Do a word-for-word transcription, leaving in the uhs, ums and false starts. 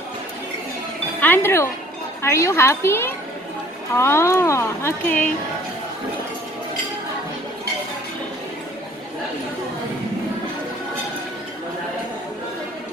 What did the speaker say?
Andrew, are you happy? Oh, okay.